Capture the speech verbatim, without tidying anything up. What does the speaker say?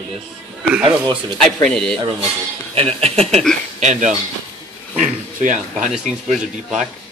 This. I wrote most of it. I printed it. I wrote most of it. And and um, so yeah, behind the scenes footage of Deep Black.